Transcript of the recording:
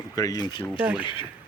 Українців у Польщі.